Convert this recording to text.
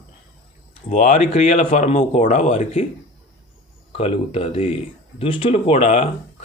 వారి క్రియల ఫలము కూడా వారికి కలుగుతుంది. దుష్టులు కూడా.